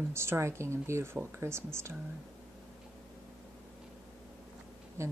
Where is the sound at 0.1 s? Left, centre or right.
Right.